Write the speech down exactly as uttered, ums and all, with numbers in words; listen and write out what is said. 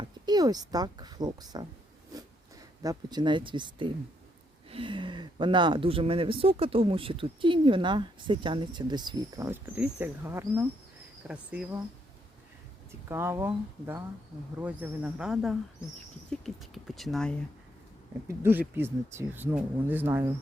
І ось так флокса, да, починає цвісти. Вона дуже в мене висока, тому що тут тінь, вона все тягнеться до світла. Ось подивіться, як гарно, красиво, цікаво. Да, гроздя винограда тільки-тільки-тільки починає. Дуже пізно ці знову, не знаю.